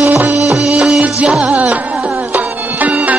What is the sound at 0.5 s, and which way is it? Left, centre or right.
Music, centre.